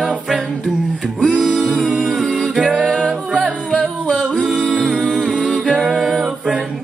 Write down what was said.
Girlfriend, ooh, girl, ooh, girlfriend.